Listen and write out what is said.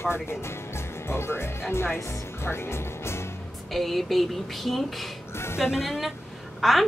Cardigan over it, a nice cardigan. A baby pink feminine. I'm